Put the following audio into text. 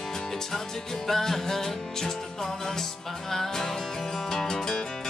It's hard to get by just upon a smile.